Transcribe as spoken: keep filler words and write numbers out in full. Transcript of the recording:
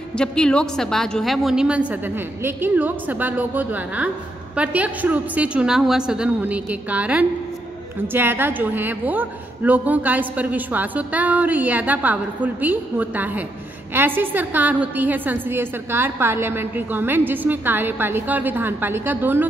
जबकि लोकसभा जो है वो निम्न सदन है। लेकिन लोकसभा लोगों द्वारा प्रत्यक्ष रूप से चुना हुआ सदन होने के कारण ज़्यादा जो है वो लोगों का इस पर विश्वास होता है और ज़्यादा पावरफुल भी होता है। ऐसी सरकार होती है संसदीय सरकार, पार्लियामेंट्री गवर्नमेंट, जिसमें कार्यपालिका और विधानपालिका दोनों।